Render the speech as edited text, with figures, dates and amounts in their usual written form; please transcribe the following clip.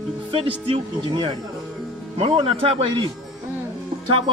Ndi ku Fed Steel Engineering. Mwaliona thabwa ilipo. Thabwa.